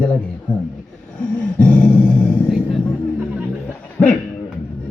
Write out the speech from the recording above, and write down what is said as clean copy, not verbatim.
Lagi.